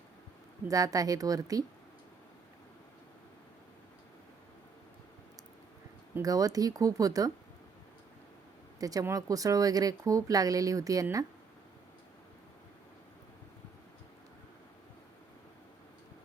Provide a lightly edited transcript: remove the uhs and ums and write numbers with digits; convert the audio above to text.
जात आहेत वरती. गवतही खूप होतं, त्याच्यामुळं कुसळ वगैरे खूप लागलेली होती यांना.